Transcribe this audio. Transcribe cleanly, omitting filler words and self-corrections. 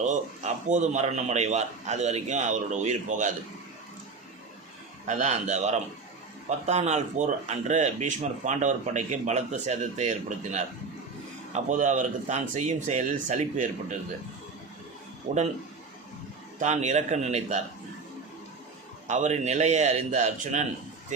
அப்போது மரணமடைவார். அது வரைக்கும் அவரோட உயிர் போகாது. அதுதான் அந்த வரம். 10ஆம் நாள் போர் அன்று பீஷ்மர் பாண்டவர் படைக்கு பலத்த சேதத்தை ஏற்படுத்தினார். அப்போது அவருக்கு தான் செய்யும் செயலில் சலிப்பு ஏற்பட்டது. உடன் தான் இறக்க நினைத்தார். அவரின் நிலையை அறிந்த அர்ஜுனன்.